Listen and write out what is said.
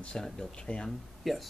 Senate Bill 10. Yes.